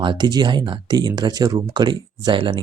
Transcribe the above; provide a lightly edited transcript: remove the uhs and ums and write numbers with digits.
मालती जी आहे ना ती इंद्राच्या रूमकडे जायला.